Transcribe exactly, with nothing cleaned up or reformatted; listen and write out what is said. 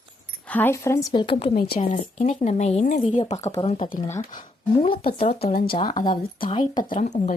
Hi friends, welcome to my channel. இன்றைக்கி நம்ம என்ன வீடியோ பார்க்க போகிறோம்னு பார்த்தீங்கன்னா, மூலப்பத்திரம் தொலைஞ்சா, அதாவது தாய் பத்திரம் உங்கள்.